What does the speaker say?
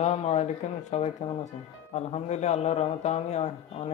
আসসালামু আলাইকুম, সবাই কেমন আছেন? আলহামদুলিল্লাহ, আল্লাহর রহমতে আমি অনেক।